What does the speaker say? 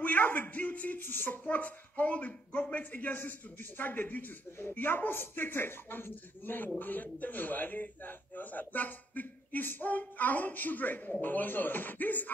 We have a duty to support all the government agencies to discharge their duties. Iyabo stated that our own children, these